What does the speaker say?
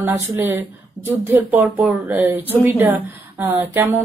আসলে যুদ্ধের পর পর ছবিটা কেমন।